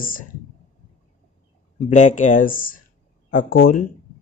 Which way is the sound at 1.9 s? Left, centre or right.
Left.